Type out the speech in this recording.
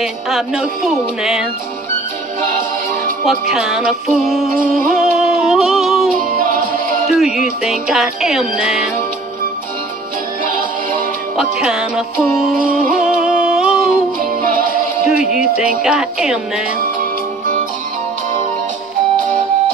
I'm no fool now. What kind of fool do you think I am now? What kind of fool do you think I am now?